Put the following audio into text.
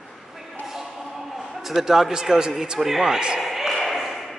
So the dog just goes and eats what he wants.